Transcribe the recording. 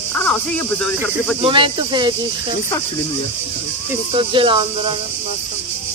Ah no, sì, io pensavo di fare più fatica. Momento fetish. Mi stacchi le mie. Mi sto gelando, raga, basta.